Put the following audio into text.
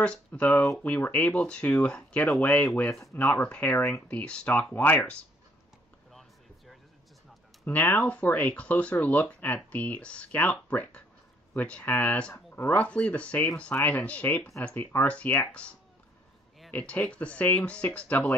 Though we were able to get away with not repairing the stock wires. Now for a closer look at the Scout brick, which has roughly the same size and shape as the RCX. It takes the same 6 AA